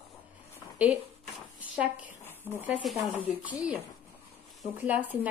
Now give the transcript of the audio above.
Et chaque... Donc là, c'est un jeu de quilles. Donc là, c'est une